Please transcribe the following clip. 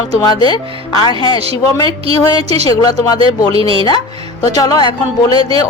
তোমাদের। আর হ্যাঁ, শিবমের কি হয়েছে সেগুলো তোমাদের বলি নেই না, তো চলো এখন বলে দে।